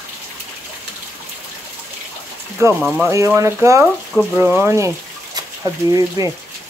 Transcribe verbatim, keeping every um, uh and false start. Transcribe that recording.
Go, mama. You wanna go? Go, Brownie. حبيبي.